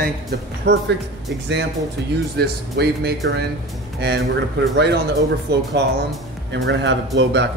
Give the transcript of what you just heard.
The perfect example to use this WaveMaker in, and we're gonna put it right on the overflow column, and we're gonna have it blow back